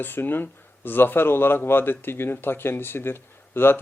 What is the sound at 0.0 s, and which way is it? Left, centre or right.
A man's voice, left.